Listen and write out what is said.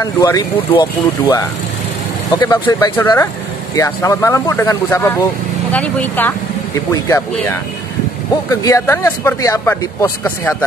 2022. Oke, baik saudara. Ya, selamat malam Bu, dengan Bu siapa Bu? Dengan Ibu Ika. Ibu Ika Bu ya. Bu, kegiatannya seperti apa di pos kesehatan?